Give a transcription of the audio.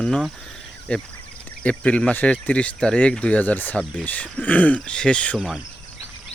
জন্য এপ্রিল মাসের 30 তারিখ 2026 শেষ সময়।